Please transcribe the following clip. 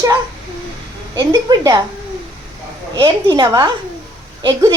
ఎందుకు బిడ్డ, ఏం తినవా? ఎగ్గు.